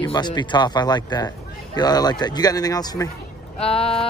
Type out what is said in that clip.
You must be tough. I like that. Yeah, I like that. You got anything else for me?